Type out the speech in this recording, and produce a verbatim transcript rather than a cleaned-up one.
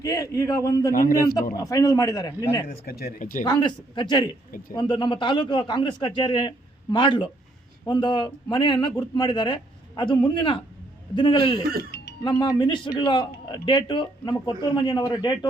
ಈಗ ಒಂದು ನಿನ್ನೆ ಅಂತ ಫೈನಲ್ ಮಾಡಿದ್ದಾರೆ. ನಿನ್ನೆ ಕಾಂಗ್ರೆಸ್ ಕಚೇರಿ. ಕಾಂಗ್ರೆಸ್ ಕಚೇರಿ, ಒಂದು ನಮ್ಮ ತಾಲೂಕು ಕಾಂಗ್ರೆಸ್ ಕಚೇರಿ ಮಾಡಲು ಒಂದು ಮನೆಯನ್ನು ಗುರುತು ಮಾಡಿದ್ದಾರೆ. ಅದು ಮುಂದಿನ ದಿನಗಳಲ್ಲಿ ನಮ್ಮ ಮಿನಿಸ್ಟರ್ಗಳ ಡೇಟು, ನಮ್ಮ ಕೊತ್ತೂರು ಮಂಜಣ್ಣವರ ಡೇಟು.